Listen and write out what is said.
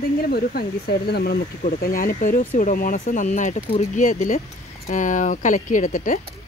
ഏതെങ്കിലും ഒരു ഫംഗിസൈഡിൽ നമ്മൾ മുക്കി കൊടുക്കുക. ഞാനിപ്പോൾ ഒരു സ്യൂഡോമോണസ് നന്നായിട്ട് കുറുകിയ ഇതിൽ കലക്കിയെടുത്തിട്ട്.